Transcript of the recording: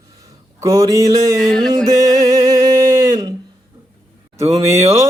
করিলেন দেন। তুমিও।